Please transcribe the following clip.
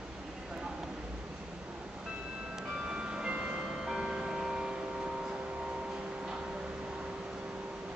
(no speech)